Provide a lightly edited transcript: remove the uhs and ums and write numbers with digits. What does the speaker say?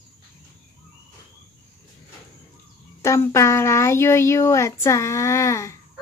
ตำปลาร้ายั่วๆ จ้า